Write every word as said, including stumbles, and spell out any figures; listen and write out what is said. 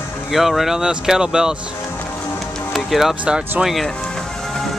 You go right on those kettlebells. Pick it up, start swinging it.